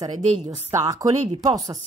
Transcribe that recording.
Degli ostacoli, vi posso assicurare.